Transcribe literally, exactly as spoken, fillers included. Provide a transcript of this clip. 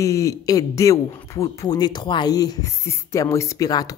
Ede ou pou netwaye sistèm respiratwa.